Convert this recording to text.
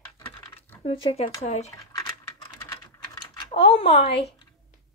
Let me check outside. Oh my!